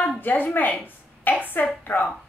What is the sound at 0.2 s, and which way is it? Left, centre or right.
A woman's voice, left.